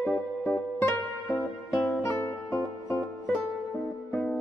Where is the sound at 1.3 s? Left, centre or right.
Centre.